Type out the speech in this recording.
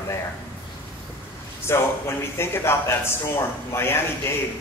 There. So when we think about that storm, Miami-Dade